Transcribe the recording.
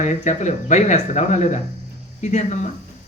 ఏం చెప్పలేము, భయం వేస్తుంది, అవునా లేదా? ఇదేందమ్మా?